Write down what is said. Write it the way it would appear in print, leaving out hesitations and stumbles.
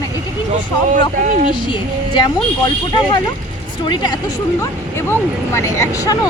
এটা কিন্তু সব রকমই মিশিয়ে, যেমন গল্পটা ভালো, স্টোরিটা এত সুন্দর এবং মানে অ্যাকশনও।